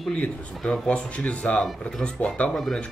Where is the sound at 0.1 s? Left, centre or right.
Left.